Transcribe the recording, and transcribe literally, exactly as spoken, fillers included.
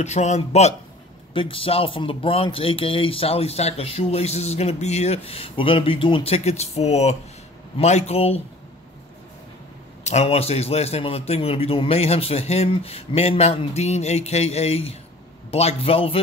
Tron, but Big Sal from the Bronx, A K A Sally Sack of Shoelaces, is gonna be here. We're gonna be doing tickets for Michael. I don't wanna say his last name on the thing. We're gonna be doing Mayhems for him, Man Mountain Dean, A K A Black Velvet.